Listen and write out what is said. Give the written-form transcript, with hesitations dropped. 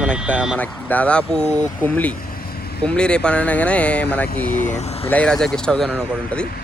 మనకి దాదాపు కుమ్లీ రేపు అనగానే మనకి ఇళయరాజా గెస్ట్ హౌస్ అని ఒకటి ఉంటుంది.